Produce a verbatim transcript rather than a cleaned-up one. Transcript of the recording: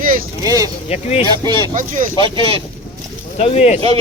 वीस, एकवीस, एकवीस, पंचवीस, पंचवीस, सव्वीस. सव्वीस.